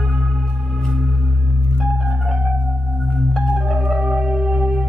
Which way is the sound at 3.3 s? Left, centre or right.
Centre.